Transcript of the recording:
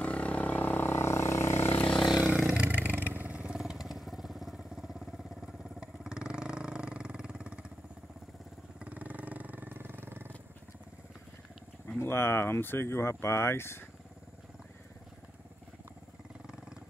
Vamos lá, vamos seguir o rapaz.